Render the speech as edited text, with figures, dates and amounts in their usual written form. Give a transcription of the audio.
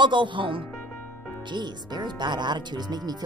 Go home. Geez, Bear's bad attitude is making me feel